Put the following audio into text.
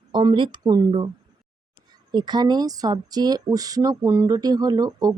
অমৃতকুণ্ড। এখানে সবচেয়ে উষ্ণ কুণ্ডটি হল।